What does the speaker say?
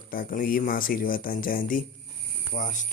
ഉപഭോക്താക്കളും ഈ മാസം 25-ാം തീയതി.